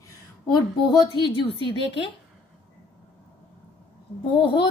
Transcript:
और बहुत ही जूसी। देखें बहुत।